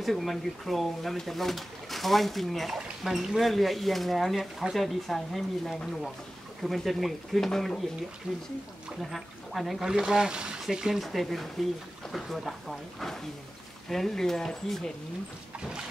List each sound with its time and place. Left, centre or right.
0.0 s speech: centre
8.3 s speech: centre
9.8 s speech: centre
11.0 s speech: centre